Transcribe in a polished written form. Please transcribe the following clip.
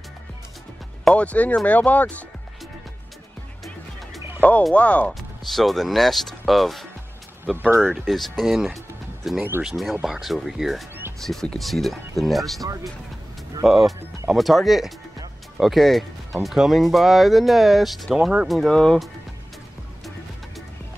Oh, it's in your mailbox? Oh, wow. So the nest of the bird is in the neighbor's mailbox over here. Let's see if we could see the nest. Uh-oh, I'm a target? Okay, I'm coming by the nest. Don't hurt me though.